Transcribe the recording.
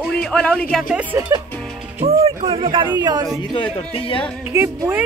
Uli, hola Uli, ¿qué haces? Uy, con los bocadillos. Bocadillito de tortilla. ¡Qué bueno!